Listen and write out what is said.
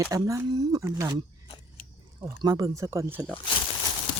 อำลำอำลำ ออกมาเบิ่งซะก่อนซะดอก